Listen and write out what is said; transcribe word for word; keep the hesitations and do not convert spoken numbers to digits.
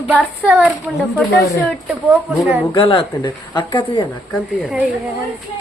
ಬರ್ಸ ಬರ್ಪುಂಡು, photo shoot ಪೋಪುಂಡು. ಮುಗಲ ಆತಂಡು. ಅಕ್ಕ ತುಯ್ಯನ, ಅಕ್ಕ ತುಯ್ಯನ. ಅಯ್ಯೋ.